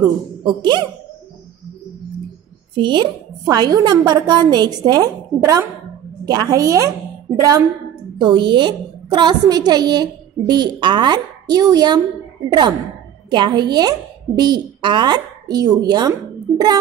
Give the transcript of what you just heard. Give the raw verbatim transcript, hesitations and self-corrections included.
Okay, फिर five number का next है ड्रम। क्या है ये? ड्रम। तो ये क्रॉस में चाहिए, D R U M drum. क्या है ये? D R U M drum.